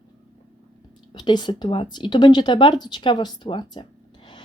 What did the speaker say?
W tej sytuacji. I to będzie ta bardzo ciekawa sytuacja.